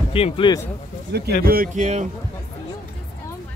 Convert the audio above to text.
Kim, please. Looking good, Kim.